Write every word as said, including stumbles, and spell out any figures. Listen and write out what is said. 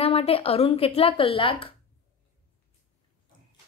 માટે અરુણ કેટલા કલાક?